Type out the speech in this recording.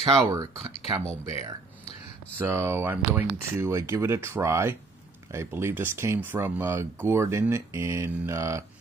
Tower Camembert. So I'm going to give it a try. I believe this came from Gordon in.